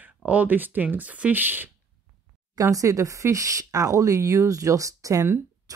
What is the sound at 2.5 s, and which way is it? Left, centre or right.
Speech, right.